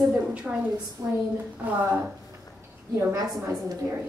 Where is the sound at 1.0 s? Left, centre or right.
Right.